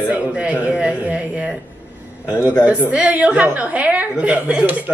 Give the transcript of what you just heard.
That was the time, yeah. And look at But still, you don't have no hair. Look at me just.